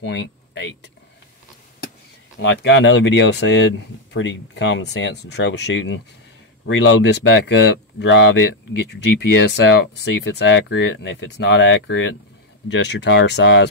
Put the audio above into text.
0.8. Like the guy in the other video said, pretty common sense and troubleshooting. Reload this back up, drive it, get your GPS out, see if it's accurate, and if it's not accurate, adjust your tire size.